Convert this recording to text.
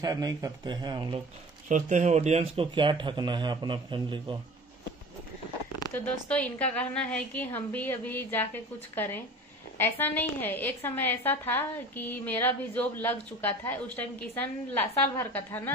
नहीं करते हैं हम लोग, सोचते हैं ऑडियंस को क्या ठगना है अपना फैमिली को। तो दोस्तों इनका कहना है कि हम भी अभी जाके कुछ करें, ऐसा नहीं है। एक समय ऐसा था कि मेरा भी जॉब लग चुका था, उस टाइम किशन साल भर का था ना।